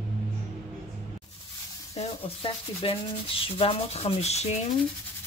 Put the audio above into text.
זהו, הוספתי בין 750.